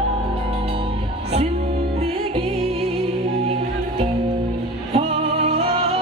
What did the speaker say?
जिंदगी।